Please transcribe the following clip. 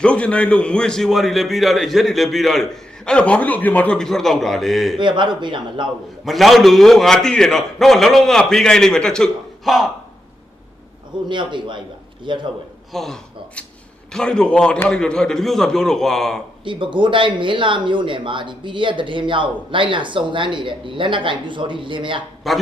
လှုပ်ချင်တိုင်းလှုပ်မွေးစေးဝါးတွေလည်းပေးထားတယ်အရက်တွေလည်းပေးထားတယ်အဲ့တော့ဘာဖြစ်လို့အပြင်မှာထွက်ပြီးထွက်တော့တာလဲ ပေးဘာလို့ပေးတာမလောက်လို့။ မလောက်လို့ငါတိတယ်နော်တော့လောင်းလောင်းကပေးခိုင်းလိမ့်မယ်တက်ချုပ်ဟာ။ အခုနှစ်ယောက်တည်သွားပြီဗျအရက်ထွက်ဝယ်။ ဟာထားလိုက်တော့ကွာထားလိုက်တော့ထားလိုက်တော့ဒီမျိုးစားပြောတော့ကွာ။ ဒီပဲခူးတိုင်းမင်းလှမြို့နယ်မှာဒီ PDF သတင်းများကိုလိုက်လံစုံစမ်းနေတဲ့ဒီလက်နက်ကင်ပြူစောတိလင်မယား။ ဘာ